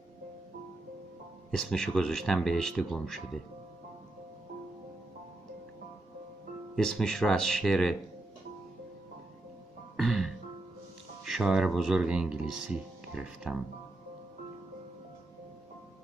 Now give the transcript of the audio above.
اسمشو گذاشتم بهشت گم شده. اسمش رو از شعر شاعر بزرگ انگلیسی گرفتم.